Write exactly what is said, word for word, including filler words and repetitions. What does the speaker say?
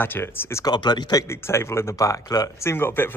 Gadgets. It's got a bloody picnic table in the back. Look, it's even got a bit for